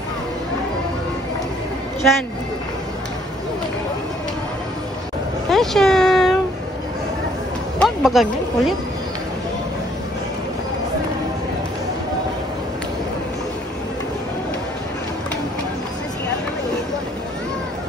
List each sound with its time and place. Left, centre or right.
5.5 s speech: centre
7.8 s speech: centre